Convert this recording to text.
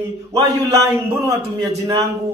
Why you lying? Mbona unatumia jina yangu?